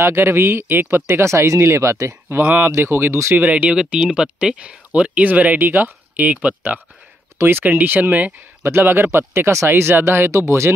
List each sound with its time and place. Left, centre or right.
0.0 s speech: right
1.2 s speech: right
2.4 s speech: right
2.8 s speech: right
3.3 s speech: right
3.7 s speech: centre
7.3 s speech: right
7.6 s speech: right
8.6 s speech: right